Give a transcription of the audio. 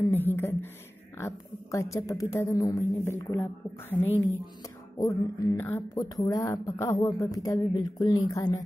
नहीं करना। आपको कच्चा पपीता तो 9 महीने बिल्कुल आपको खाना ही नहीं है और आपको थोड़ा पका हुआ पपीता भी बिल्कुल नहीं खाना है।